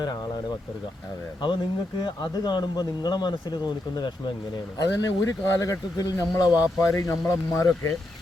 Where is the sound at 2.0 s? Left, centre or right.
Left.